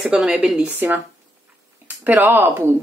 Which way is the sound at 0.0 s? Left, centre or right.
Centre.